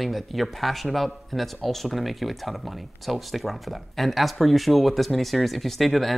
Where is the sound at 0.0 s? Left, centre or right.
Centre.